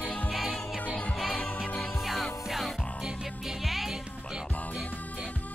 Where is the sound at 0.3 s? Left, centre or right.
Centre.